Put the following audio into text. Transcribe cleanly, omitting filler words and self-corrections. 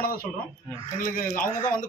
தான் சொல்கிறோம். எங்களுக்கு அவங்க தான் வந்து.